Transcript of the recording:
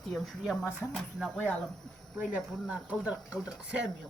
Diyorum şuraya masanın üstüne koyalım. Böyle bundan kıldırık kıldırık sevmiyor.